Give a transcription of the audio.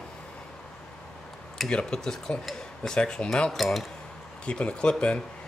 You got to put this actual mount on, keeping the clip in.